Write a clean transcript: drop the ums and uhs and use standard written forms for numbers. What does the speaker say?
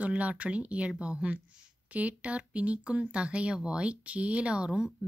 சொல்லாற்றலின் இயல்பாகும். கேட்டார் பிணிக்கும் தகையவாய் கேளாரும்.